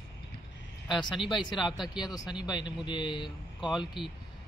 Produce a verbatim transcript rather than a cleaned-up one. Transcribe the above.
सनी भाई से राब्ता किया तो सनी भाई ने मुझे कॉल की।